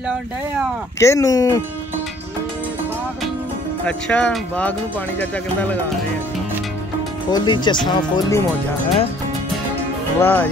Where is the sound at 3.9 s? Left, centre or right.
Centre.